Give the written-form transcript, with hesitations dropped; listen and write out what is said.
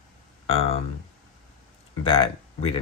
That we did.